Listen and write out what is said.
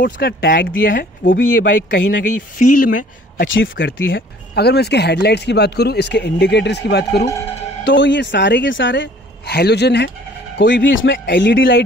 Sports का tag दिया है, वो भी ये बाइक कहीं ना कहीं फील में अचीव करती है। अगर मैं इसके हेडलाइट्स की बात करूँ, इसके इंडिकेटर्स की बात करूँ, तो ये सारे के सारे हेलोजन है, कोई भी इसमें LED light.